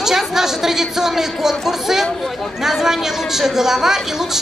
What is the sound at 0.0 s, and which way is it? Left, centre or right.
A woman's voice, centre.